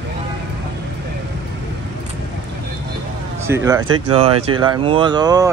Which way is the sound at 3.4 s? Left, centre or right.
Centre.